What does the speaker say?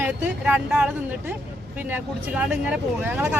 സമയത്ത് രണ്ടാൾ നിന്നിട്ട് പിന്നെ കുടിച്ചുകാണ്ട് ഇങ്ങനെ പോകുക. ഞങ്ങളെ.